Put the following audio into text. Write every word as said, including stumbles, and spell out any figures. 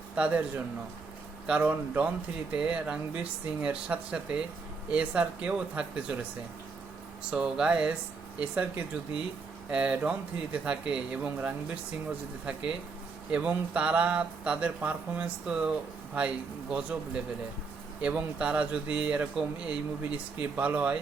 তাদের জন্য, কারণ ডন থ্রিতে রণবীর সিং এর সাথে সাথে এসআর কেও থাকতে চলেছে। সো গাইস, এসআরকে যদি ডন থ্রিতে থাকে এবং রণবীর সিংও যদি থাকে এবং তারা তাদের পারফরমেন্স তো ভাই গজব লেভেলের, এবং তারা যদি এরকম এই মুভির স্ক্রিপ্ট ভালো হয়।